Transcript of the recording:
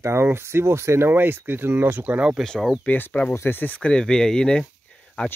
Então, se você não é inscrito no nosso canal, pessoal, eu peço para você se inscrever aí, né?